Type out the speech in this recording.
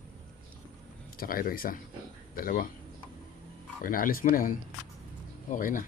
Tsaka ito isa. Dalawa. Pag naalis mo na yun, okay na.